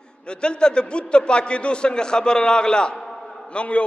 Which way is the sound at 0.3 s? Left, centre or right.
Centre.